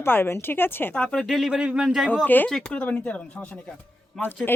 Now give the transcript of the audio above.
পারবেন, ঠিক আছে? তারপরে ডেলিভারি ম্যান যাইবো, আপনি চেক করে তারপর নিতে পারবেন, সমস্যা নেই, মাল চেক।